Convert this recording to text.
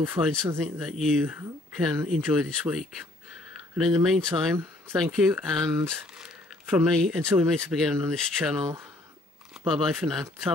You'll find something that you can enjoy this week. And in the meantime, thank you, and from me, until we meet up again on this channel, bye bye for now.